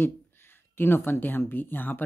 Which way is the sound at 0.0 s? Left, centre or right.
Left.